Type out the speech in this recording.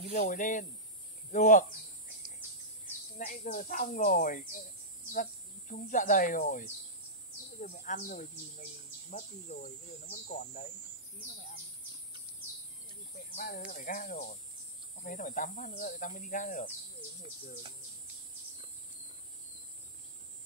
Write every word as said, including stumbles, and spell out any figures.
Rồi lên. Được. Nãy giờ xong rồi. Rất chúng dạ dày rồi. Bây giờ mày ăn rồi thì mày mất đi rồi, bây giờ nó vẫn còn đấy. Tí nữa mày ăn. Mẹ ba giờ phải ra rồi. Không phải tao phải tắm phát nữa thì tao mới đi ra được. Bây giờ một giờ rồi.